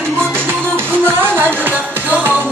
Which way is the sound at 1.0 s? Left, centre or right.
Right.